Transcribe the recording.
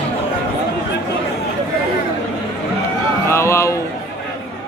Waaw waaw.